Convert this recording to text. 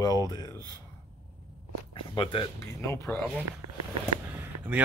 Weld is. But that'd be no problem. And the